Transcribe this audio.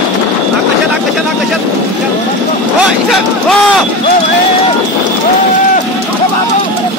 Lakka sel, lakka sel, lakka sel. Oh, isa. Oh.